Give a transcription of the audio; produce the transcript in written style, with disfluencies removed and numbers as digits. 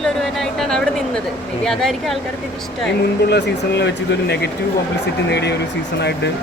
ഒരുവനായിട്ടാണ് അവിടെ നിന്നത്. May be അതായിരിക്കും ആൾക്കാർക്ക് ഇഷ്ടമായി. ഈ മുൻപുള്ള സീസണിൽ വെച്ച് ഇതൊരു നെഗറ്റീവ് പബ്ലിസിറ്റി നേടിയ ഒരു സീസണായിട്ട്.